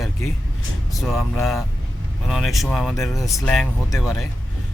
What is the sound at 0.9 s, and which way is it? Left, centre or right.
Speech, centre.